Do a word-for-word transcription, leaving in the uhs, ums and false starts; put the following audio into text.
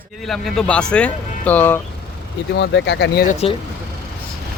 দিয়ে দিলাম কিন্তু বাসে, তো ইতিমধ্যে কাকা নিয়ে যাচ্ছে।